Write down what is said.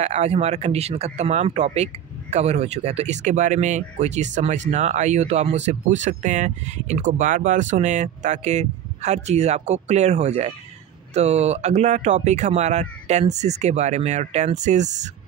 आज हमारा कंडीशन का तमाम टॉपिक कवर हो चुका है। तो इसके बारे में कोई चीज़ समझ ना आई हो तो आप मुझसे पूछ सकते हैं। इनको बार बार सुनें ताकि हर चीज़ आपको क्लियर हो जाए। तो अगला टॉपिक हमारा टेंसेस के बारे में, और टेंसेस।